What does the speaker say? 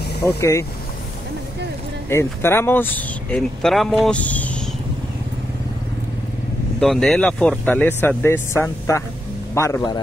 Ok. Entramos donde es la fortaleza de Santa Bárbara.